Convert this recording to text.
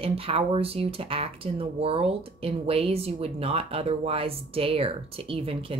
Empowers you to act in the world in ways you would not otherwise dare to even consider.